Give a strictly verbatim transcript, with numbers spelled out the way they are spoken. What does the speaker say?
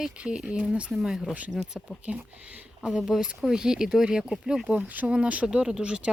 І у нас немає грошей на це поки. Але обов'язково їй і Дорі я куплю, бо що вона, що Дора дуже тяжко.